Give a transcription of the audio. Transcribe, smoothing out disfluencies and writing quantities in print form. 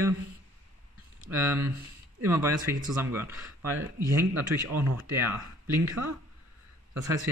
Immer weiß, welche zusammengehören. Weil hier hängt natürlich auch noch der Blinker. Das heißt, wir